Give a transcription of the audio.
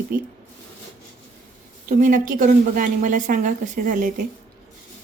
तुम्ही नक्की करून बघा आणि मला सांगा कसे झाले ते.